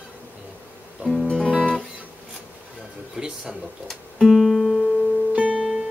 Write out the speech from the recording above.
まずグリッサンドと。